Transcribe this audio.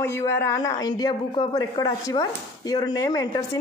You are an India Book of Record achiever. Your name enters in.